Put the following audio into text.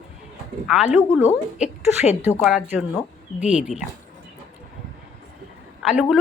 আলুগুলো একটু সেদ্ধ করার জন্য দিয়ে দিলাম। আলুগুলো।